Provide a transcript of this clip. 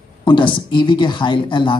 Und das ewige Heil erlangen.